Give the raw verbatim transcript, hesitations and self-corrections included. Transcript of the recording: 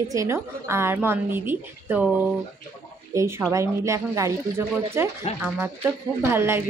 চেনো, আর মন দিদি। তো এই সবাই মিলে এখন গাড়ি পুজো করছে। আমার তো খুব ভালো লাগছে।